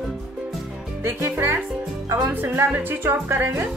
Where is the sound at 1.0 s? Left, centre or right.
Right.